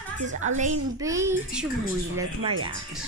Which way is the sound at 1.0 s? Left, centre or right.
Centre.